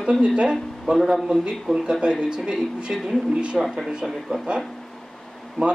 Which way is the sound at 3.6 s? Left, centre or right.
Centre.